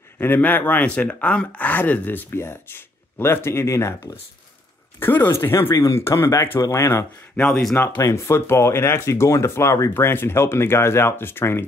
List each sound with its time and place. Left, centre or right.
0.2 s speech: left
5.0 s speech: left
5.3 s speech: left
7.3 s speech: centre
8.0 s speech: left